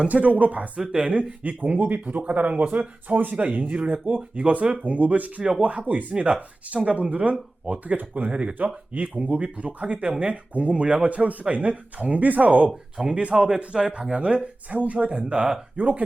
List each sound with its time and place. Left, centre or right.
0.1 s speech: right
6.2 s speech: right
8.5 s speech: right
12.2 s speech: right
13.0 s a man's voice: centre
14.1 s speech: right
15.7 s speech: right